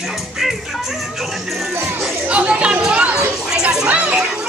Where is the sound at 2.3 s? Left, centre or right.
Right.